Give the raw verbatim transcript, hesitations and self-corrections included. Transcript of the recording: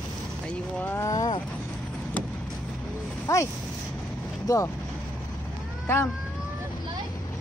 Aywa. Hi. Go. Come.